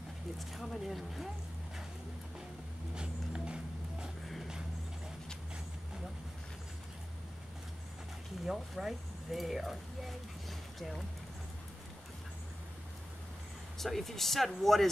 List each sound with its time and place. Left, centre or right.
0.4 s speech: centre
2.9 s a sound: centre
8.5 s speech: centre
13.7 s speech: centre